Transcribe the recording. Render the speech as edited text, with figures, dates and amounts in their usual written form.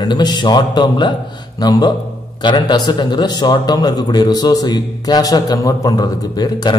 ரெண்டுமே ஷார்ட் டேர்ம்ல நம்ம current அசெட்ங்கிறத short டேர்ம்ல இருக்கக்கூடிய ரிசோர்ஸை கேஷாக கன்வெர்ட் பண்றதுக்கு பேர் கரண்ட்.